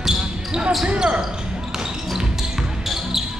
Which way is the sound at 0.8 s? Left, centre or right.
Right.